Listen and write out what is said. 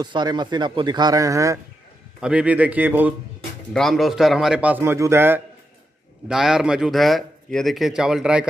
सारे मशीन आपको दिखा रहे हैं। अभी भी देखिए बहुत ड्राम रोस्टर हमारे पास मौजूद है, डायर मौजूद है। ये देखिए चावल ड्राई।